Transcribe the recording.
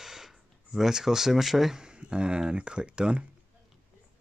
Vertical symmetry, and click done.